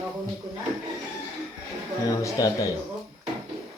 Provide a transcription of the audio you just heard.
Kunin ko na. Ano si tatay, oh.